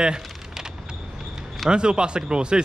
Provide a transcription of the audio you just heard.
Antes de eu passar aqui pra vocês,